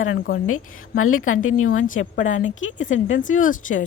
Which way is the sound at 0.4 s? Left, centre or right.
Left.